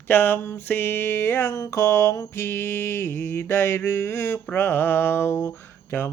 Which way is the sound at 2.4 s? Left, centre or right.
Left.